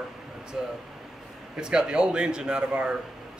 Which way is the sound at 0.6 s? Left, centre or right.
Centre.